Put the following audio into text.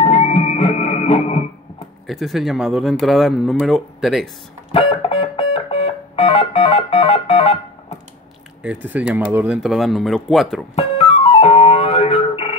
Este es el llamador de entrada número 3. Este es el llamador de entrada número 4.